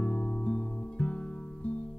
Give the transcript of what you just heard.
(no speech)